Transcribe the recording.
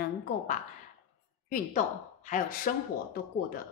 能够把运动还有生活都过得。